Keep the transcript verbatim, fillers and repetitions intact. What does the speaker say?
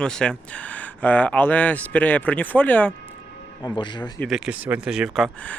Е, Але спірея пруніфолія, о боже, іде якась вантажівка.